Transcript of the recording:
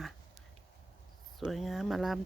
สวยงามอร่าม